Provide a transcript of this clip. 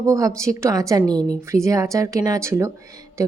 ভাবছি একটু আচার নিয়ে নিই, ফ্রিজে আচার কেনা ছিল, তো।